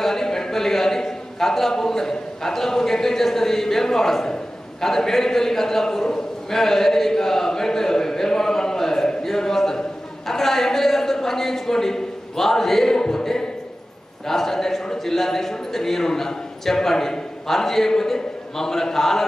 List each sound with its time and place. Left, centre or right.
0.0 s a man's voice: centre